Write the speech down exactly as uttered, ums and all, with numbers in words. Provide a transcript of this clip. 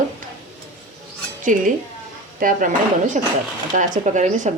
Chilli त्याप्रमाणे बनवू शकतात. आता अशा प्रकारे मी सग.